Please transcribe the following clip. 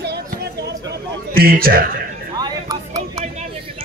3-4.